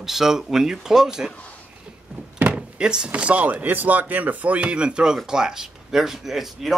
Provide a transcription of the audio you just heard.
So when you close it, it's solid. It's locked in before you even throw the clasp. You don't